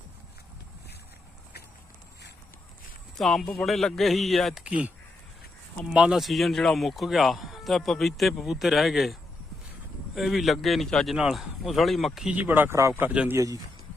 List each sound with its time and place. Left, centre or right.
3.2 s speech: centre
4.5 s speech: centre
5.9 s speech: centre
6.1 s speech: centre
10.2 s speech: centre
11.1 s speech: centre
12.2 s speech: right
13.3 s speech: right